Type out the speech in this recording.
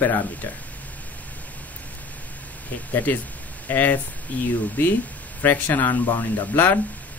Parameter. Okay, that is FUB, fraction unbound in the blood.